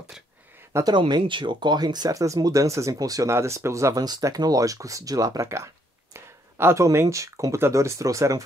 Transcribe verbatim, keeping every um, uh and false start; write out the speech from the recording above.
Naturalmente, ocorrem certas mudanças impulsionadas pelos avanços tecnológicos de lá para cá. Atualmente, computadores trouxeram